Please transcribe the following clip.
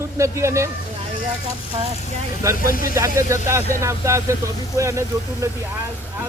જ નથી અને સરપંચ બી જાતે જતા હશે ને આવતા હશે તો બી કોઈ એને જોતું નથી. આ.